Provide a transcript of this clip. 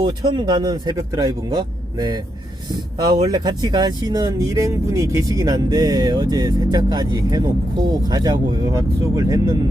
처음 가는 새벽 드라이브인가? 네. 아, 원래 같이 가시는 일행분이 계시긴 한데 어제 세차까지 해놓고 가자고 약속을 했는데.